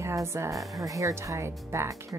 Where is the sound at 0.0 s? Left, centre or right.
Right.